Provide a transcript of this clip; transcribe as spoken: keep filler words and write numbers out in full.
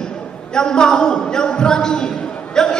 Yang mahu, yang berani, yang.